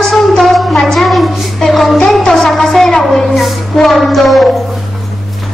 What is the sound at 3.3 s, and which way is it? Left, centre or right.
Music, centre.